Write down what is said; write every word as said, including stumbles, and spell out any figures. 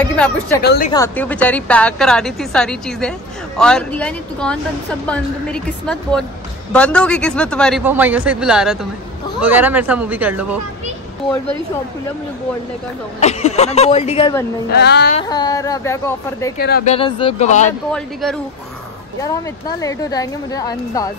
कि मैं आपको शक्ल दिखाती हूँ, बेचारी पैक करा रही थी सारी चीजें और दिया नहीं, दुकान बंद, सब बंद, मेरी किस्मत बहुत बंद होगी किस्मत तुम्हारी। वो हुमायूं सईद बुला रहा तुम्हें वगैरह, मेरे साथ मूवी कर लो। वो गोल्ड वाली शॉप खुला, मुझे गोल्ड लेकर जाऊंगा, मैं गोल्ड डिगर बन गई। हाँ, राबिया को ऑफर देके राबिया ने गवा। गोल्ड डिगर हूँ। यार हम इतना लेट हो जाएंगे, मुझे अंदाजा।